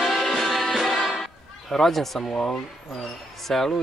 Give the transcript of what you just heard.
Rođen sam u ovom selu.